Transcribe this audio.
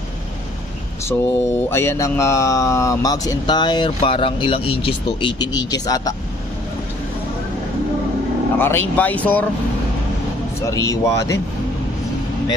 So, ayan ang mags and tire, parang ilang inches to, 18 inches ata. Naka rain visor. Sariwa din.